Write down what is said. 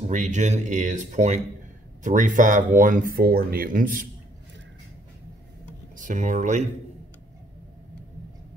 Region is 0.3514 newtons. Similarly,